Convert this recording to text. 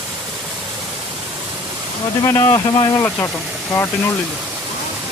അതിമനോഹരമായ വെള്ളച്ചാട്ടം കാട്ടിനുള്ളിൽ.